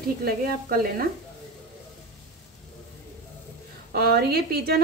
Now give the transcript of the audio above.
ठीक लगे आप कर लेना। और ये पिज़्ज़ा ना।